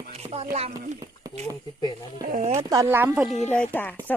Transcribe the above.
ตอนล กูวัง18 นาฬิกา ำเออ ตอนลำพอดีเลยจ้ะ